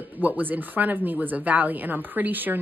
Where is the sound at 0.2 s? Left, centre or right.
Right.